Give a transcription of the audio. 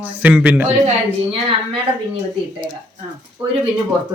SIM പിന്നെ. ഒരു കാര്യം ചെയ്യും, ഞാൻ അമ്മയുടെ പിന്നി ഇവത്തി ഇട്ടേക്കാം. ഒരു പിന്ന് പുറത്ത്.